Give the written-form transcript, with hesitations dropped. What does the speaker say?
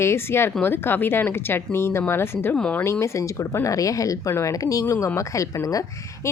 லேசியாக இருக்கும்போது கவிதா எனக்கு சட்னி இந்த மாதிரிலாம் செஞ்சு மார்னிங்குமே செஞ்சு கொடுப்பேன். நிறைய ஹெல்ப் பண்ணுவேன் எனக்கு. நீங்களும் உங்கள் அம்மாவுக்கு ஹெல்ப் பண்ணுங்கள்.